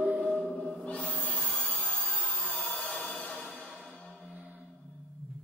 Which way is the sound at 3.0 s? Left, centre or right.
Left.